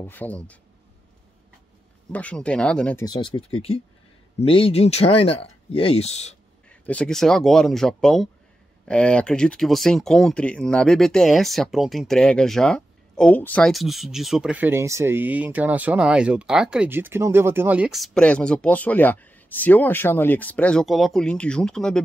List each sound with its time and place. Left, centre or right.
0.0 s speech: centre
2.1 s speech: centre
3.1 s speech: left
6.7 s speech: centre